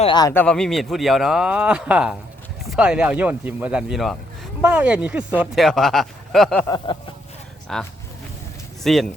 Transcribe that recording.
อ้างแต่ว่ามีมีดผู้เดียวเนาะ ซอยแล้วโยนทิ่มว่าซั่นพี่น้อง บ่าวเอ็ดนี่คือสดแท้ว่ะ อ่ะ ซี้น